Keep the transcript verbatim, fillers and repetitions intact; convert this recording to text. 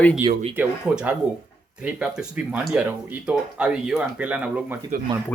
આવી ગયો. એ કે ઉઠો, જાગો, ધ્યેય પ્રાપ્તિ સુધી માંડ્યા રહો. એ તો આવી ગયો. અને પહેલાના વ્લોગમાં કીધું તો મને ભૂલ.